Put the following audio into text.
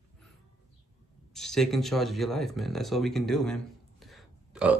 Just take in charge of your life, man. That's all we can do, man.